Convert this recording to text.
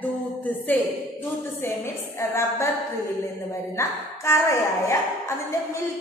Doodh say. Doodh say means rubber ട്രീയിൽ നിന്ന് വരുന്ന കറയായ അതിന്റെ മിൽക്ക്.